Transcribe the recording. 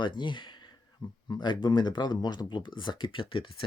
Дні, якби ми не брали, можна було б закип'ятити. Це.